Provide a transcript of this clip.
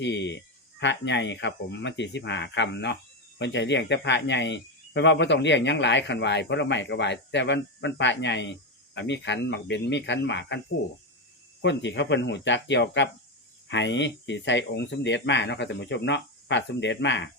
ที่พระใหญ่ครับผมวันที่15ค่ำเนาะเพิ่นจะเลี้ยงแต่พระใหญ่เพราะว่าบ่ต้องเลี้ยงหยังหลายคันไหวผลไม้ก็ไหวแต่วันพระใหญ่มีขันหมากเบนมีขันหมากขันผู้ คนที่เขาเพิ่นหูจักเกี่ยวกับ ไหที่ใส่องค์สมเด็จมาเนาะครับท่านผู้ชมเนาะพระสมเด็จมา